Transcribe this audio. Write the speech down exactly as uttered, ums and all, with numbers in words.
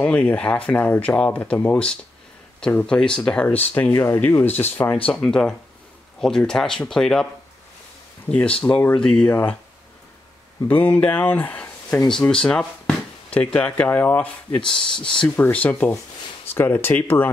Only a half an hour job at the most to replace it. The hardest thing you gotta do is just find something to hold your attachment plate up. You just lower the uh, boom down, things loosen up, take that guy off. It's super simple. It's got a taper on.